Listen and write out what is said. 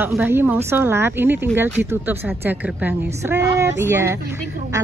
Mbah Yi mau sholat, ini tinggal ditutup saja gerbangnya. Sret, iya.